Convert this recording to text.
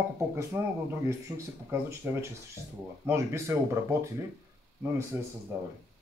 Малко по-късно в другия източник се показва, че тя вече съществува. Може би са я обработили, но не са я създавали.